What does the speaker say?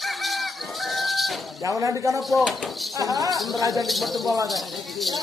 எவனாண்டிக்கான போ, சுந்தரராஜாண்டிக்கு மட்டும் போவாத.